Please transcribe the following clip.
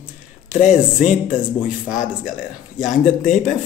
300 borrifadas, galera. E ainda tem.